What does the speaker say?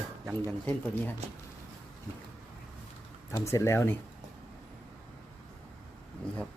อย่างเช่นตัวนี้ครับ ทำเสร็จแล้วนี่ นี่ครับ